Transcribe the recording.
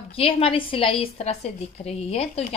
ये हमारी सिलाई इस तरह से दिख रही है। तो